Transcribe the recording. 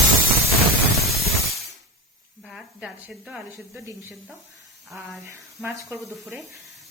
ভাত, ডাল সেদ্ধ, আলু সেদ্ধ, ডিম সেদ্ধ, আর মাছ করবো দুপুরে।